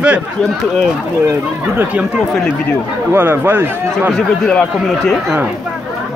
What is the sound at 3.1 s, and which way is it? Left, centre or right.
Speech, right.